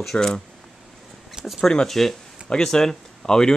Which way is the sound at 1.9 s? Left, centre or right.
Centre.